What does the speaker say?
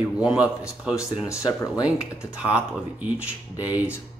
The warm-up is posted in a separate link at the top of each day's